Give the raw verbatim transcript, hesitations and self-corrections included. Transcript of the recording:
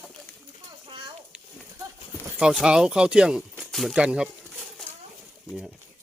ข้าวเช้าข้าวเที่ยงเหมือนกันครับ นี่ฮะ